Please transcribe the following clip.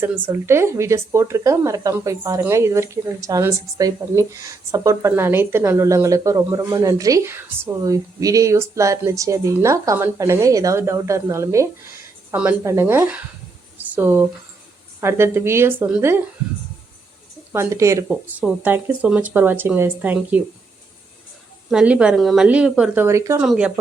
சொல்லிட்டு வீடியோஸ் போட்டிருக்கேன், மறக்காமல் போய் பாருங்கள். இது வரைக்கும் என்னோடய சேனல் சப்ஸ்கிரைப் பண்ணி சப்போர்ட் பண்ண அனைத்து நல்லுள்ளங்களுக்கும் ரொம்ப ரொம்ப நன்றி. ஸோ வீடியோ யூஸ்ஃபுல்லாக இருந்துச்சு அப்படின்னா கமெண்ட் பண்ணுங்கள். ஏதாவது டவுட்டாக இருந்தாலுமே கமெண்ட் பண்ணுங்கள். ஸோ அடுத்தடுத்த வீடியோஸ் வந்து வந்துகிட்டே இருக்கும். So thank you so much for வாட்சிங் guys. Thank you. மல்லி பாருங்கள். மல்லியை பொறுத்த வரைக்கும் நமக்கு எப்போ